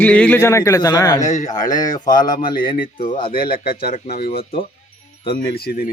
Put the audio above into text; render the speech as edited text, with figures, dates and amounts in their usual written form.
ಈಗಲೂ ಚೆನ್ನಾಗಿ ಕೇಳುತ್ತಾನ? ಹಳೆ ಹಳೆ ಫಾಲಮಲ್ಲಿ ಏನಿತ್ತು ಅದೇ ಲೆಕ್ಕಾಚಾರಕ್ಕೆ ನಾವು ಇವತ್ತು ತಂದು ನಿಲ್ಸಿದೀನಿ.